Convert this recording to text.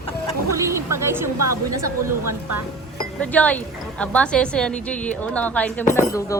Huhulihin pa guys yung baboy na sa kulungan pa. So Joy, aba, sesaya ni Joy eh. Oh, nakakain kami ng lugaw.